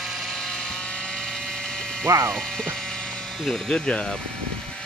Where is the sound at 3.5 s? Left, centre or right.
Centre.